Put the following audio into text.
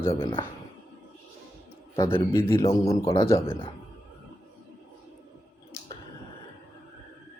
যাবে না, তাদের বিধি লঙ্ঘন করা যাবে না।